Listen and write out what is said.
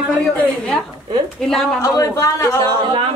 Ilama. Away bala.